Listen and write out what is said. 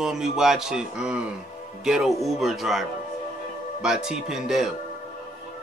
Gonna be watching Ghetto Uber Driver by T. Pindell.